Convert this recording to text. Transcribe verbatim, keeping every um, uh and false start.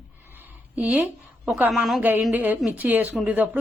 ఇవి ఒక మనం గ్రైండ్ మిర్చి వేసుకునేటప్పుడు.